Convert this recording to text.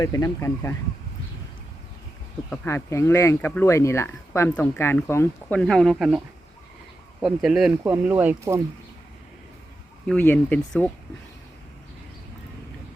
ไปนำกันค่ะ สุขภาพแข็งแรงกับรวยนี่ล่ะ ความต้องการของคนเฮาเนาะค่ะเนาะ ความเจริญความรวยความ อยู่เย็นเป็นสุข